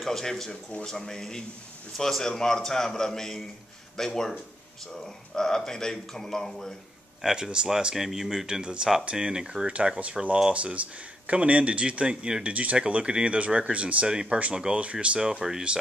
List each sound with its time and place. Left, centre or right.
0.0 s a man's voice: centre
7.2 s speech: centre
9.7 s speech: right
15.1 s speech: centre